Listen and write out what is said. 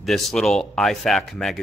This little IFAK